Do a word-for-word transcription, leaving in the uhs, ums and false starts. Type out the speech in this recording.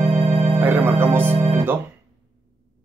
Ahí remarcamos el do.